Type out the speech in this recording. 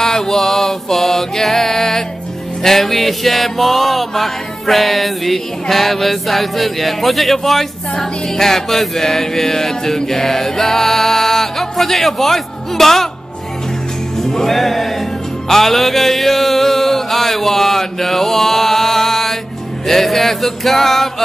I won't forget. And we share more, my friends. We haven't started yet. Project your voice. Something happens when we're together. Come project your voice. Mba. I look at you, I wonder why this has to come.